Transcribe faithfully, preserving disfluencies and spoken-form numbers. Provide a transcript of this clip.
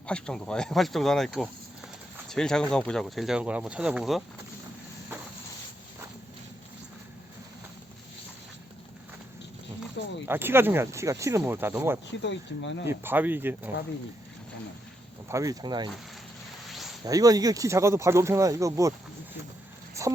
팔십 정도, 팔십 정도 하나 있고, 제일 작은 거 한번 보자고. 제일 작은 걸 한번 찾아보고서. 키도 아, 키가 중요하지. 키가, 키는 뭐 다 넘어가. 키도 있지만은 이 밥이 이게, 어, 밥이 잠깐만. 밥이 장난 아니네. 야, 이건 이게 키 작아도 밥이 엄청나. 이거 뭐.